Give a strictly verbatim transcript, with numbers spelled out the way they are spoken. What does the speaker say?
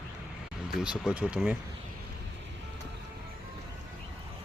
જોઈ શકો છો તમે.